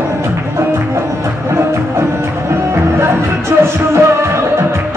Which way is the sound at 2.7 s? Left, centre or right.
Right.